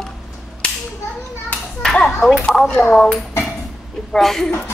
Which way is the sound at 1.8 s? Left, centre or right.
Centre.